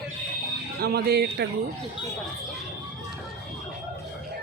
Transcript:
আমাদের একটা গ্রুপ দেখতেই পাচ্ছ।